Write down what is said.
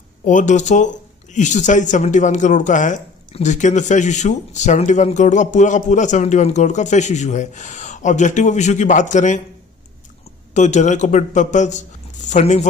और दोस्तों issue size 71 crore का है, जिसके अंदर फ्रेश इशू 71 करोड़ का, पूरा का पूरा 71 करोड़ का फ्रेश इशू है। Objective of issue की बात करें तो general corporate purpose, funding.